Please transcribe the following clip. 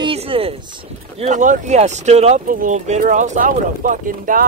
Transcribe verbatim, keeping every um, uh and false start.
Jesus! You're lucky I stood up a little bit or else I would have fucking died.